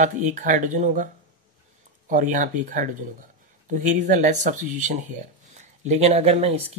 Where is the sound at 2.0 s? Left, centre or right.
Right.